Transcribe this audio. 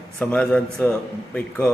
समाजाचं एक.